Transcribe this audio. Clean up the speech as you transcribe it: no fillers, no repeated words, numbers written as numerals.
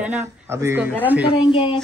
है ना, अभी उसको गरम करेंगे।